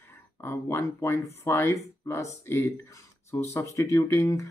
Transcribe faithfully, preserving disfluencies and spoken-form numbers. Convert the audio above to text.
uh, one point five plus eight. So substituting